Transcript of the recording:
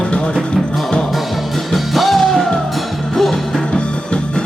버린다.